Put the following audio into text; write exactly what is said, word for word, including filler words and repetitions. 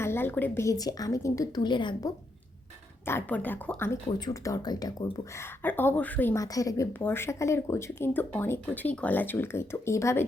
লাল লাল করে ভেজে আমি কিন্তু তুলে রাখবো। তারপর দেখো আমি কচুর তরকারিটা করব। আর অবশ্যই মাথায় রাখবে, বর্ষাকালের কচু কিন্তু অনেক কচুই গলা চুলকায়, তো এভাবে।